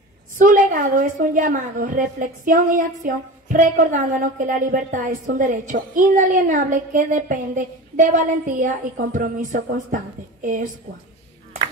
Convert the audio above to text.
Su legado es un llamado, reflexión y acción, recordándonos que la libertad es un derecho inalienable que depende de valentía y compromiso constante. Es cuanto.